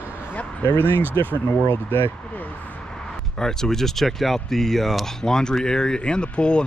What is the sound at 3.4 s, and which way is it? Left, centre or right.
Speech, centre.